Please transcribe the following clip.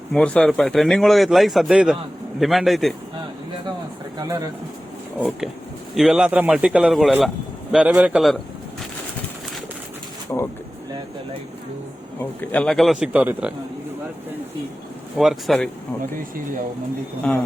3000 ರೂಪಾಯಿ. ಟ್ರೆಂಡಿಂಗ್ ಒಳಗೆ ಐತಿ, ಲೈಕ್ ಸದ್ಯ ಇದು ಡಿಮ್ಯಾಂಡ್ ಐತಿ. ಇಲ್ಲ ಅದಾವ sir colour. Okay, ಇವೆಲ್ಲ ಹತ್ರ ಮಲ್ಟಿ ಕಲರ್ಗಳೆಲ್ಲ ಬೇರೆ ಬೇರೆ colour. Okay. Black, light blue. Okay, ಎಲ್ಲ ಕಲರ್ ಸಿಗ್ತಾವ್ರಿ ಇದ್ರ. ಇದು work fancy. Work ಸರಿ. ಮದುವೆ ಸೀರೆ ಅವು ಮಂದಿ.